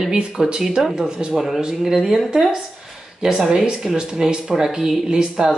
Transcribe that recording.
El bizcochito. Entonces, bueno, los ingredientes ya sabéis que los tenéis por aquí listados.